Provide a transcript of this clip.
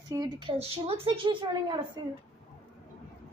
Food because she looks like she's running out of food.